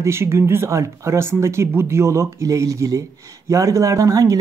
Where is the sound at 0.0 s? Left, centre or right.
Right.